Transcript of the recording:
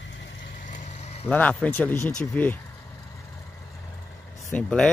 Lá na frente ali a gente vê Assembleia.